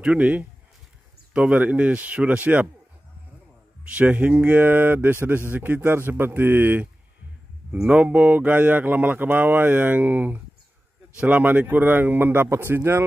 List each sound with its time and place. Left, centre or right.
0.0 s speech: centre
3.8 s speech: right
7.8 s speech: centre; by 13.0 s right